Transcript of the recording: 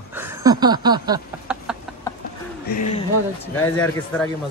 बहुत अच्छी। गाइस यार किस तरह की।